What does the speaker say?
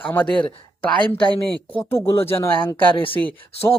আমাদের প্রাইম টাইমে কতগুলো যেন অ্যাঙ্কার এসে সব।